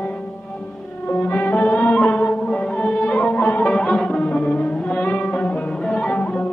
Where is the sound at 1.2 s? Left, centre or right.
Left.